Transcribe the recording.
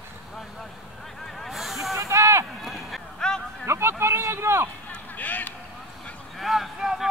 Do podpory někdo!